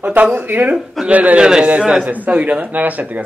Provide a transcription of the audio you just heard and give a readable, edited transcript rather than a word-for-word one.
あ、タグ入れる？いらない。タグいらない？流しちゃってください。